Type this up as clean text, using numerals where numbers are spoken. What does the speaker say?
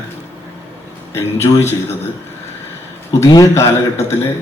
Enjoy ചെയ്തത് പുതിയ കാലഘട്ടത്തിലെ.